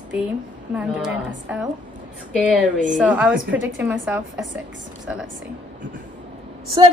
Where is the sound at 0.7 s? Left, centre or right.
Centre.